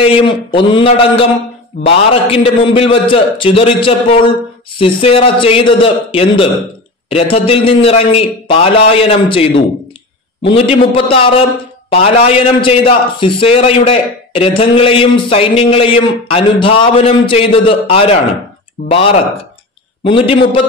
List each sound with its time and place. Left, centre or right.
0.0 s a man's voice: left